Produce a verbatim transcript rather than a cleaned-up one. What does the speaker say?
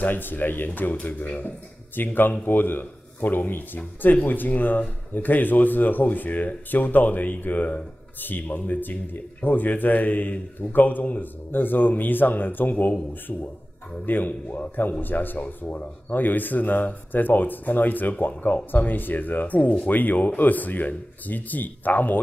大家一起来研究这个《金刚般若波罗蜜经》。这部经呢，也可以说是后学修道的一个启蒙的经典。后学在读高中的时候，那时候迷上了中国武术啊，练武啊，看武侠小说啦。然后有一次呢，在报纸看到一则广告，上面写着“付回邮二十元，即寄达摩。”